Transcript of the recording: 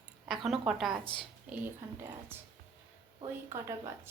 এখনও কটা আছে, এই এখানটায় আছে, ওই কটা বাজ।